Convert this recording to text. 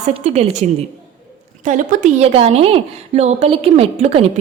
ఆసక్తి గెలిచింది. తలుపు తీయగానే లోపలికి మెట్లు.